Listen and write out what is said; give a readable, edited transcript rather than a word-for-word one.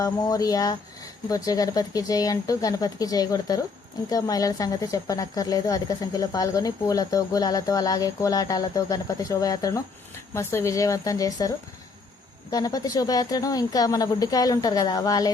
మోరియా, బొజ్జ గణపతికి జై అంటూ గణపతికి జై కొడతారు. ఇంకా మహిళల సంగతి చెప్పనక్కర్లేదు. అధిక సంఖ్యలో పాల్గొని పూలతో, గులాలతో, అలాగే కోలాటాలతో గణపతి శోభయాత్రను మస్తు విజయవంతం చేస్తారు. గణపతి శోభయాత్రను ఇంకా మన బుడ్డికాయలు ఉంటారు కదా, వాళ్ళే.